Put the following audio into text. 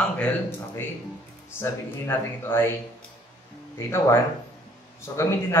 Angle, okay? Sabihin natin ito ay theta 1. So, gamitin